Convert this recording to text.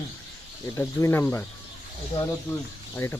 এটা 2 নাম্বার। এটা হলো 2। আর এটা।